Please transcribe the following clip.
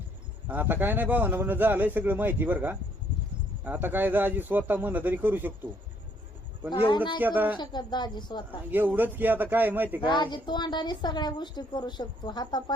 आता काय नाही भावानं म्हणून झालंय सगळं माहिती बरं का. आता काय दाजी स्वतः म्हणलं तरी करू शकतो, पण एवढंच काय नाही करू की आता शकत दाजी स्वतः. एवढंच की आता काय माहिती काय, दाजी तोंडाने सगळ्या गोष्टी करू शकतो, हाता.